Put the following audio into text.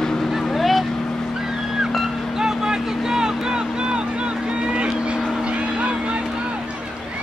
Go, Michael, go, go, go, go, Go, Michael!